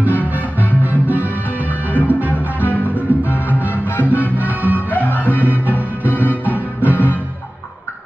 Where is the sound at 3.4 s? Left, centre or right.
Left.